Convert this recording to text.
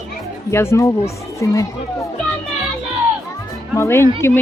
Я знову з цими маленькими.